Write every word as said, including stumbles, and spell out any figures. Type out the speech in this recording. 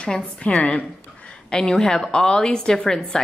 Transparent, and you have all these different sizes.